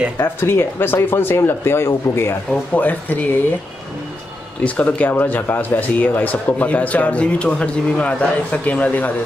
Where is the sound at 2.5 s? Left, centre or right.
Left.